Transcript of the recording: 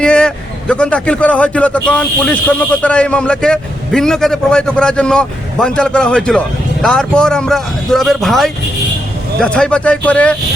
নিয়ে যখন দাখিল করা হয়েছিল তখন পুলিশ কর্মকর্তারা এই মামলাকে ভিন্ন কাজে প্রবাহিত করার জন্য বানচাল করা হয়েছিল। তারপর আমরা তুরাবের ভাই যাচাই বাছাই করে